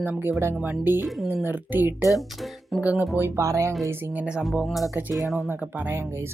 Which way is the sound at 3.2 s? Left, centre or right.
Right.